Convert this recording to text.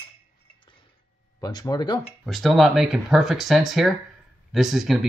Bunch more to go. We're still not making perfect sense here. This is going to be